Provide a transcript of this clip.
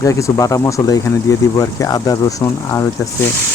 কিছু বাটা মশলা এখানে দিয়ে দিব আর কি, আদা রসুন আর হইতেছে।